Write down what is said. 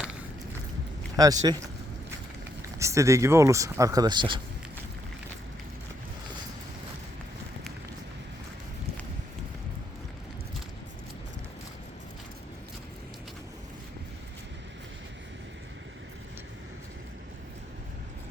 Her şey istediği gibi olur arkadaşlar.